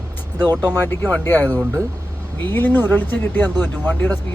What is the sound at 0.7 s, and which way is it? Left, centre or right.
Speech, left.